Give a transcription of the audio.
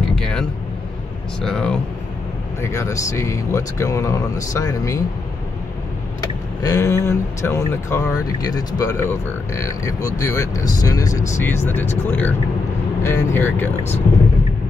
Again. So I gotta see what's going on on the side of me and telling the car to get its butt over, and it will do it as soon as it sees that it's clear. And here it goes.